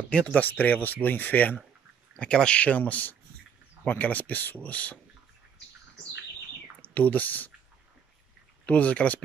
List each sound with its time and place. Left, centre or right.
0.1 s speech: centre
0.4 s speech: left
2.1 s speech: centre
6.8 s speech: left
8.6 s speech: left